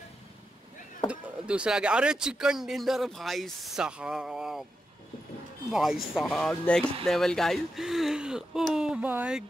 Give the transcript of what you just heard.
दूसरा गया. अरे चिकन डिनर भाई साहब, भाई साहब, next level guys. Oh my.